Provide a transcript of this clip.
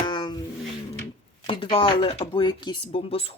підвали або якісь бомбосховища.